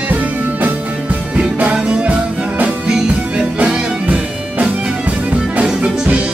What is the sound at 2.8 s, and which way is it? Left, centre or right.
Music, centre.